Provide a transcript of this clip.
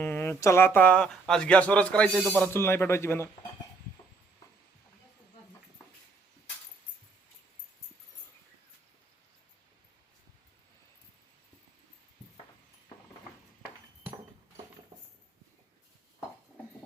चला आता आज गॅसवरच करायचंय, दुपारा चूल नाही पेटवायची म्हणा.